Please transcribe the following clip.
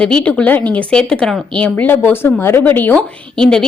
வீட்டுக்குள்ள நீங்க சேர்த்துக்கிறணும். என் பிள்ளை போஸு மறுபடியும் இந்த